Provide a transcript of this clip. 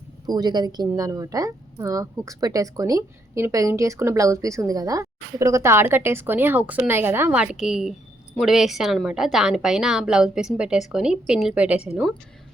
పూజ గది కింద అనమాట. హుక్స్ పెట్టేసుకొని నేను పెయింట్ చేసుకున్న బ్లౌజ్ పీస్ ఉంది కదా, ఇక్కడ ఒక తాడు కట్టేసుకొని ఆ హుక్స్ ఉన్నాయి కదా వాటికి ముడి వేసాను అనమాట. దానిపైన బ్లౌజ్ పీస్ని పెట్టేసుకొని పిన్నులు పెట్టేసాను.